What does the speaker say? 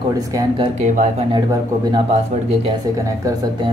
Code scan करके wifi network को बिना पासवर्ड के कैसे कनेक्ट कर सकते हैं।